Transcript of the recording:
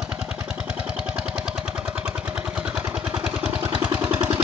(no speech)